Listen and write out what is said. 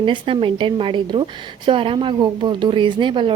Maintain ಮಾಡಿದ್ರು. So ಆರಾಮಾಗಿ ಹೋಗ್ಬೋದು, ರೀಸನೇಬಲ್.